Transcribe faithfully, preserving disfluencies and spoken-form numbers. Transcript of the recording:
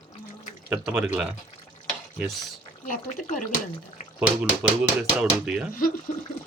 పెద్ద పరుగులా? ఎస్. లేకపోతే పరుగులు అంటారు. పరుగులు పరుగులు తెస్తా అడుగుతాయా?